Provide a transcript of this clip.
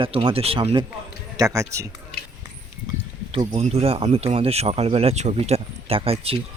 তোমাদের সামনে দেখাচ্ছি। তো বন্ধুরা, আমি তোমাদের সকালবেলার ছবিটা দেখাচ্ছি।